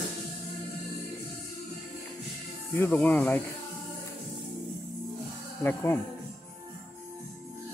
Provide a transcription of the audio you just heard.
This is the one I like. Lacombe.